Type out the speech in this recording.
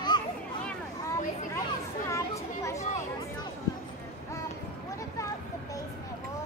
I just have two questions. What about the basement? Will